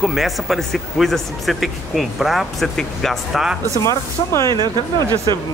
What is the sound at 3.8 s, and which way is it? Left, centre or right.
Speech, left.